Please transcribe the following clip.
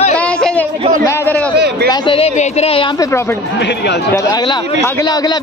पैसे दे, मैं तेरे को पैसे दे, बेच रहे हैं यहाँ पे प्रॉफिट। अगला अगला अगला।